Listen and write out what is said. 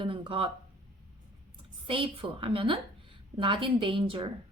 것. Safe 하면은 not in danger.